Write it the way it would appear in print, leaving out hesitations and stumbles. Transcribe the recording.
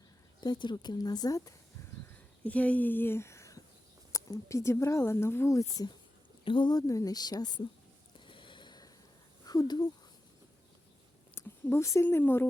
5 років назад я її підібрала на вулиці, голодну і нещасну, худу. Був сильний мороз.